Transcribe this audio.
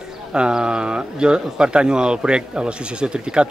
Jo pertanyo al projecte, a l'associació Triticato.